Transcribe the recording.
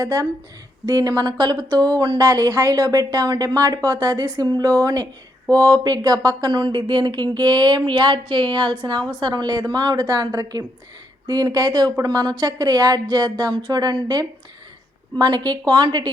కదా, దీన్ని మనం కలుపుతూ ఉండాలి. హైలో పెట్టామంటే మాడిపోతుంది. సిమ్లోనే ఓపిగ్గా పక్క నుండి దీనికి ఇంకేం యాడ్ చేయాల్సిన అవసరం లేదు మామిడి తాండ్రకి. దీనికైతే ఇప్పుడు మనం చక్కెర యాడ్ చేద్దాం. చూడండి, మనకి క్వాంటిటీ.